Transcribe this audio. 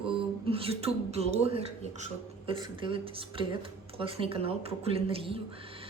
Ютуб-блогер, якщо ви це дивитесь, привіт, класний канал про кулінарію.